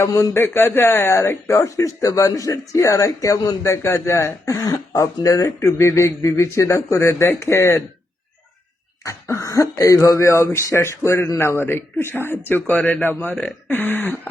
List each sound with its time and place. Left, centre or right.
0.0 s speech: left
0.3 s speech: left
9.0 s speech: left
12.7 s a man's voice: centre